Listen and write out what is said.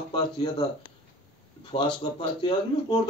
Parti ya da başka parti yazmıyor. Orada.